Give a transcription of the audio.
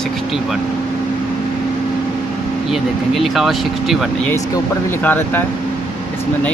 61, ये देखेंगे लिखा हुआ 61, ये इसके ऊपर भी लिखा रहता है, इसमें नहीं।